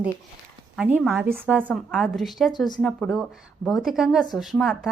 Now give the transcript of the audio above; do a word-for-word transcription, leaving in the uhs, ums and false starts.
అని మా విశ్వాసం. ఆ దృష్ట్యా చూసినప్పుడు భౌతికంగా సుష్మా.